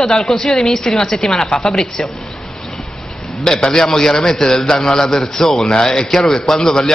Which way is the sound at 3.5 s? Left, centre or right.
Left.